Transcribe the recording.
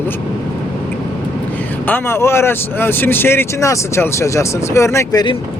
Ama o araç şimdi şehir için nasıl çalışacaksınız? Örnek vereyim.